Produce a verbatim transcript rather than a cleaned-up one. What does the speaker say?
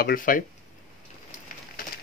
Double five.